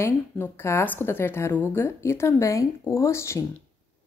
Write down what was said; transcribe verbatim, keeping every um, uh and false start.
No casco da tartaruga e também o rostinho.